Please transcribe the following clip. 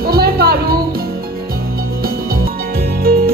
Umar Farooq.